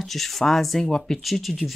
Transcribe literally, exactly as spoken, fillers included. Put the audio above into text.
Satisfazem o apetite de.